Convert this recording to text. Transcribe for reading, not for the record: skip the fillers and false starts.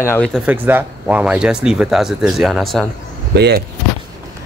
A way to fix that, or I might just leave it as it is, you understand? But yeah.